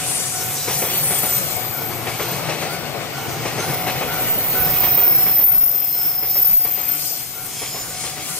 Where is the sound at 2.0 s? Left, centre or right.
Centre.